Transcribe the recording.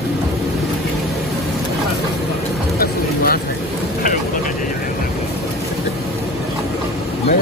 看着我都感觉有点难过。没。